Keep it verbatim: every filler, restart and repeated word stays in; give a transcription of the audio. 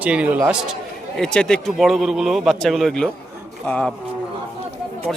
চেয়ে নিল লাস্ট। এর চাইতে একটু বড় গরুগুলো, বাচ্চাগুলো এগুলো। আহ,